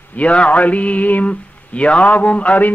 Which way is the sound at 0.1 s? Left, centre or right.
Left.